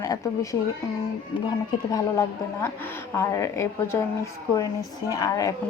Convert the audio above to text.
এত বেশি ঘন খেতে ভালো লাগবে না। আর এই পর্যায়ে মিক্স করে নিচ্ছি। আর এখন।